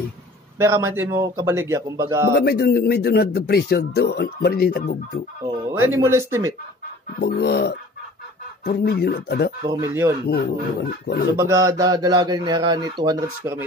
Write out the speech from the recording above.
Pira man it imo kabaligya, kumbaga? Baga may dun hadto presyo adto, maridin tak bugto. Oo, ini mo estimate? Baga 4 million at ada. 4 million. Oo, baga, kuan. So, baga dalagan ni harani 200 square